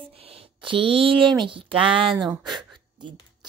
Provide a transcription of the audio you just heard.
Chile mexicano.